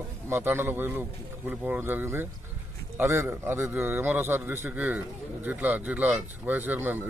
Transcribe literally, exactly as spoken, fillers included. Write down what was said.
మా తండలో ఒక ఇల్లు కూలిపోవడం జరిగింది. అదే అదే MRO sir district జిల్లా జిల్లా వైస్ చైర్మన్.